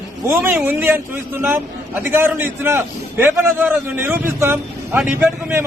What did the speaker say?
భూమి ఉంది అని చూపిస్తున్నాం. అధికారులు ఇచ్చిన పేపర్ల ద్వారా నిరూపిస్తాం. ఆ డిబేట్ కు మేము.